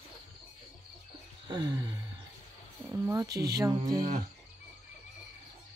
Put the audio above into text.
Mà chỉ rong thì.